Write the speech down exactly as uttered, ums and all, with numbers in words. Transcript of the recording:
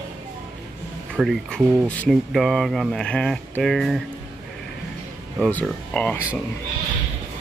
Pretty cool Snoop Dogg on the hat there. Those are awesome.